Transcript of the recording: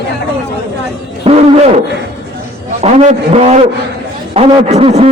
পূর্বে অনেক দল, অনেক শিশু।